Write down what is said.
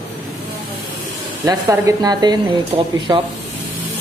Last target natin ay coffee shop.